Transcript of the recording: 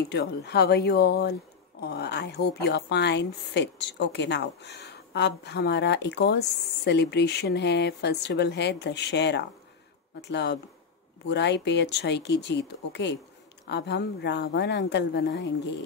To all. How are you all? I hope you are fine, fit. Okay, now अब हमारा एक और celebration है, festival है दशहरा, मतलब बुराई पे अच्छाई की जीत। ओके, अब हम रावण अंकल बनाएंगे।